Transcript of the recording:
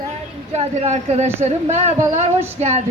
Değerli mücadele arkadaşlarım, merhabalar, hoş geldiniz.